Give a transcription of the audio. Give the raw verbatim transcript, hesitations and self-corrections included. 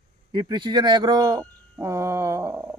He precision agro.